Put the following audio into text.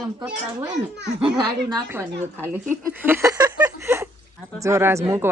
એમ કરતા હોય ને, રાડ્યું નાખવાની હોય ખાલી. જો રાજ મૂકવા.